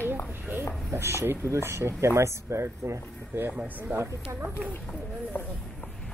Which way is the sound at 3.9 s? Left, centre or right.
Right.